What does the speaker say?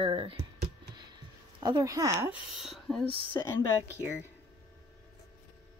Other half is sitting back here.